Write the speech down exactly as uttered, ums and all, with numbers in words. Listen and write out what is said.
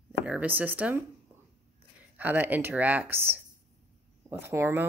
The nervous system, how that interacts with hormones.